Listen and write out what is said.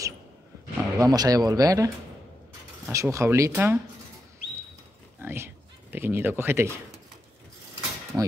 Bueno, los vamos a devolver a su jaulita. Ahí, pequeñito, cógete. Muy